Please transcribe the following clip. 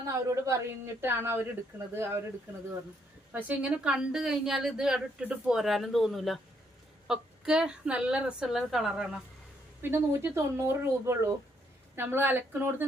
അവരോട് പറഞ്ഞിട്ടാണ് അവരെടുക്കണത് പറഞ്ഞു. പക്ഷെ ഇങ്ങനെ കണ്ടു കഴിഞ്ഞാൽ ഇത് അവിടെ ഇട്ടിട്ട് പോരാനും തോന്നൂല. ഒക്കെ നല്ല രസമുള്ള കളറാണ്. പിന്നെ 190 രൂപ ഉള്ളൂ. നമ്മൾ അലക്കണോടത്ത്.